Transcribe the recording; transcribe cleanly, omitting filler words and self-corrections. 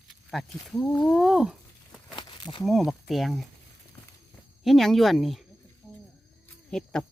ปัดทิทู บักโม่บักแตง เห็นหยังยวนนี่ เห็ดตะ